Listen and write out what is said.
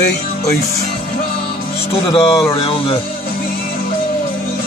I've stood it all around the